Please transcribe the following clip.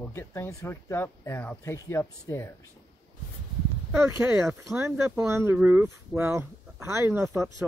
We'll get things hooked up and I'll take you upstairs. Okay, I've climbed up on the roof, well, high enough up so